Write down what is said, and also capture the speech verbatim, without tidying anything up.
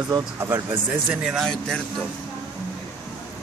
הזאת. אבל בזה זה נראה יותר טוב.